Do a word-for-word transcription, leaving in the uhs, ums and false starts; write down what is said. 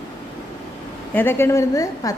ഏതൊക്കെയാണ് വരുന്നത്?